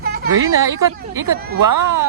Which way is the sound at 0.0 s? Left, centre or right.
Right.